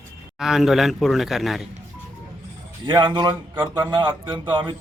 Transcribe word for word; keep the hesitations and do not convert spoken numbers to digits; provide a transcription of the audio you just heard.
आंदोलन पूर्ण करणार आहे. हे आंदोलन करताना अत्यंत आम्ही.